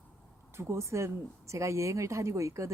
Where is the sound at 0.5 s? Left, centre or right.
Right.